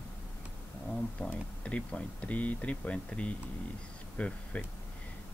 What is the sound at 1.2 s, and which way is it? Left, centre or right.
Speech, centre.